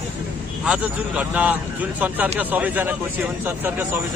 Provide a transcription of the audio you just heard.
आज जुन घटना, जुन संसारका सबैजना खुसी हुन्, संसारका सबैजना।